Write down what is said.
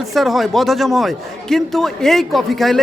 Ulcer হয়, বদহজম হয়, কিন্তু এই কফি খাইলে।